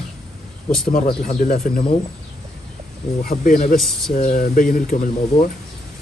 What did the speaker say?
واستمرت الحمد لله في النمو. وحبينا بس نبين لكم الموضوع.